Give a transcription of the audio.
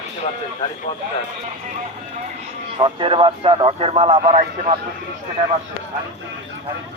পাচ্ছেন খালি 50। শখের বাচ্চা ঢকের মাল আবার আইছে মাত্র 30 টাকায় পাচ্ছেন, খালি 30, খালি।